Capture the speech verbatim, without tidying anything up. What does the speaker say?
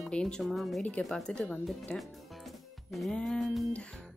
அப்படின்னு சும்மா வேடிக்கை பார்த்துட்டு வந்துட்டேன். அண்ட்.